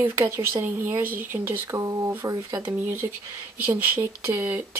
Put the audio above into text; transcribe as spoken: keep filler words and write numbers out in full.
You've got your setting here, so you can just go over. You've got the music. You can shake to, to